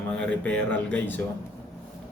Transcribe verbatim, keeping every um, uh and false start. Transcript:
Mga referral guys, oh.